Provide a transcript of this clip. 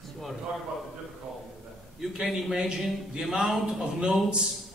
Sorry. Talk about the difficulty of that. You can imagine the amount of notes.